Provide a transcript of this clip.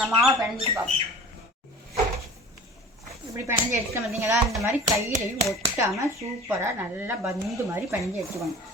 மாவை பிணைஞ்சிட்டு பார்ப்போம். இப்படி பிணைஞ்சி எடுத்துட்டோம் பார்த்தீங்களா? இந்த மாதிரி கையிலையும் ஒட்டாமல் சூப்பராக நல்லா பந்து மாதிரி பிணைஞ்சி எடுத்துக்கணும்.